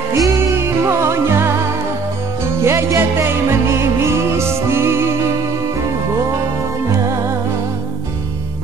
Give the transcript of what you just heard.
Τιμόνια, καίγεται η μνήμη στη γωνιά.